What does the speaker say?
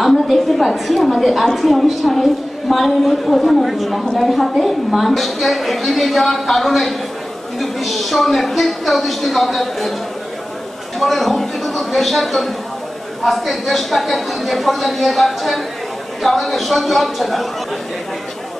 আমরা দেখতে পাচ্ছি আমাদের আজকের অনুষ্ঠানের মাননীয় প্রধান অতিথি মহোদয়ের হাতে মান দেশকে এগিয়ে নিয়ে যাওয়ার কারণে কিন্তু বিশ্ব নেতৃত্বে অধিষ্ঠিত হতে পেরেছে। জীবনের হুমকি কিন্তু দেশের জন্য। আজকে দেশটাকে তিনি যে পর্যায়ে নিয়ে যাচ্ছেন, এটা অনেকে সহ্য হচ্ছে না।